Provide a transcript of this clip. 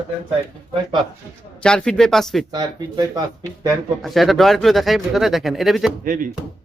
4 feet by 5 feet. 4 feet by 5 feet. 4 feet by 5 feet. দেন কত। আচ্ছা, এটা ড্রয়ার খুলে দেখাই, ভিতরে দেখেন, এটার ভিতরে হেভি।